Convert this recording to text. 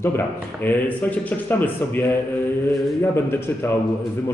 Dobra, słuchajcie, przeczytamy sobie. Ja będę czytał, wy